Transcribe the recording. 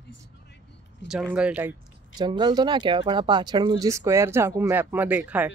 જંગલ ટાઈપ, જંગલ તો ના કહેવાય, પણ આ પાછળનું જે સ્ક્વેર છે આખું મેપમાં દેખાય.